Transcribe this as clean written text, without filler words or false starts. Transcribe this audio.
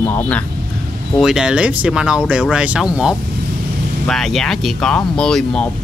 Một nè, cùi đề clip Shimano Deore 61 và giá chỉ có 11.